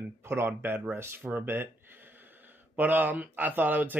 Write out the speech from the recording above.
Put on bed rest for a bit. But I thought I would take